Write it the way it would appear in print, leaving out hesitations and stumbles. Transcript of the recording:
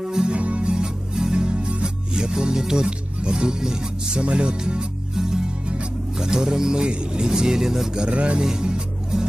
Я помню тот попутный самолет, которым мы летели над горами.